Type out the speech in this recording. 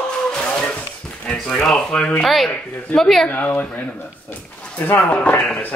And it's like, oh, play who you like. All right, come up here. I don't like randomness. So. There's not a lot of randomness.